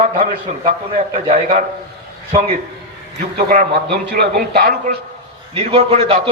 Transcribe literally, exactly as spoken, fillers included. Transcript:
ধামের সঙ্গে দাঁতনে একটা জায়গার সঙ্গে যুক্ত করার মাধ্যম ছিল এবং তার উপর নির্ভর করে দাঁতন।